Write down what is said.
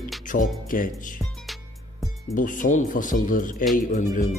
Çok geç. Bu son fasıldır ey ömrüm.